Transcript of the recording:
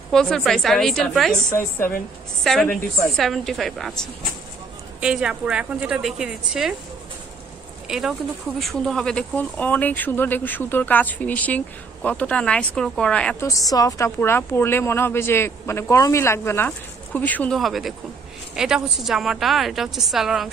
Wholesale price আর retail price 775। 75। আচ্ছা, এই যে আপুরা এখন যেটা দেখিয়ে দিচ্ছে এটাও কিন্তু খুবই সুন্দর হবে। দেখুন অনেক সুন্দর, দেখুন সুতোর কাজ, ফিনিশিং কতটা নাইস করে করা, এত সফট আপুরা, পরলে মনে হবে যে মানে গরমই লাগবে না, খুবই সুন্দর হবে। দেখুন এটা হচ্ছে জামাটা আর এটা হচ্ছে সালোয়ার অংশ।